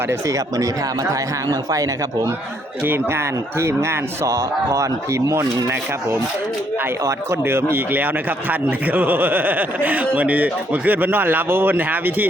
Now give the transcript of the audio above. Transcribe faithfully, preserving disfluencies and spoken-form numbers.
เดฟซี่ครับวันนี้พามาถ่ายห้างเมืองไฟนะครับผมทีมงานทีมงานสอพรพิมลนะครับผมไอออดคนเดิมอีกแล้วนะครับท่านนะครับผม วันนี้เมื่อคืนมันนอนหลับบ่วนหาวิธี